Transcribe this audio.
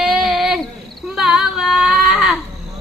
বাবা।